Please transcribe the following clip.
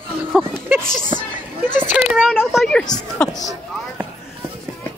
You just turned around all by yourself.